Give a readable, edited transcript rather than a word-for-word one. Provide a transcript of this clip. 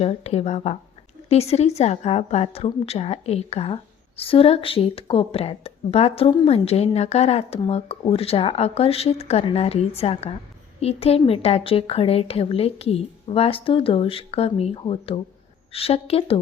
ठेवावा. तिसरी जागा बाथरूमच्या एका सुरक्षित कोपऱ्यात. बाथरूम म्हणजे नकारात्मक ऊर्जा आकर्षित करणारी जागा. इथे मिठाचे खडे ठेवले की वास्तुदोष कमी होतो. शक्यतो.